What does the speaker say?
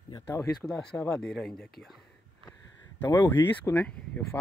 Já tá o risco da escavadeira ainda aqui, ó. Então eu risco, né? Eu faço.